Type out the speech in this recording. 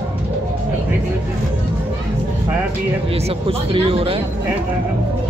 ये सब कुछ फ्री हो रहा है।